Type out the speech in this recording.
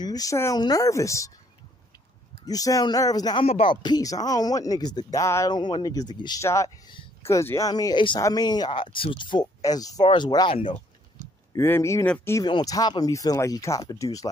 You sound nervous. You sound nervous. Now, I'm about peace. I don't want niggas to die. I don't want niggas to get shot. Because, you know what I mean, Ace, I mean, as far as what I know, you know what I mean? Even on top of me feeling like he cop produced, like,